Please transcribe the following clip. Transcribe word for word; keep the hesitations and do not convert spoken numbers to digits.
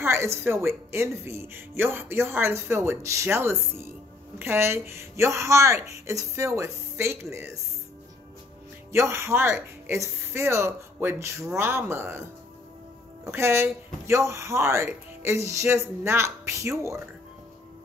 Heart is filled with envy. Your, your heart is filled with jealousy. Okay? Your heart is filled with fakeness. Your heart is filled with drama. Okay? Your heart is just not pure.